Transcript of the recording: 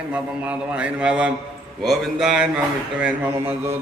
నమః మాధవాయ నమః గోవిందాయ నమః విష్ణవే నమః.